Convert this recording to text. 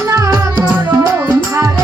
না করো।